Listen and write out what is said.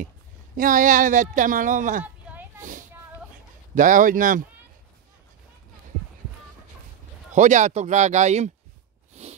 Jaj, elvettem a lovat. Dehogy nem. Hogy álltok, drágáim?